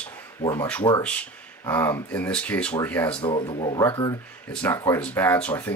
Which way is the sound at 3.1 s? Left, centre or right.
Centre.